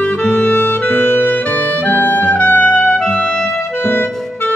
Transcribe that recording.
(no speech)